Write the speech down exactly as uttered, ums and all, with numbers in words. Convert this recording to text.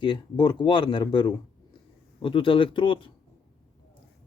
Борг Варнер беру. Отут електрод.